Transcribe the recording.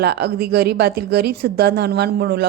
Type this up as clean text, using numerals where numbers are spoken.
अगदी गरीबातील गरीब सुद्धा धनवान बनू.